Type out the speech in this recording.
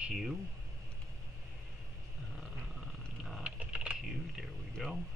Q. Not Q, there we go.